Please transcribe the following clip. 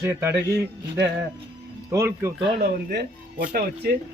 தடவி இந்த தோலை வந்து ஒட்ட வச்சு.